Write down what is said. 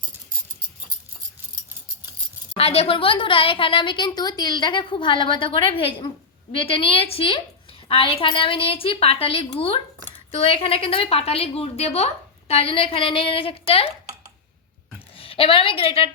আর দেখুন বন্ধুরা, এখানে আমি কিন্তু তিলটাকে খুব ভালো মতো করে বেটে নিয়েছি। আর এখানে আমি নিয়েছি পাটালি গুড়। তো এখানে কিন্তু আমি পাটালি গুড় দেব, তার জন্য এখানে নিয়ে নিয়েছি একটা। এবার আমি গ্রেটার।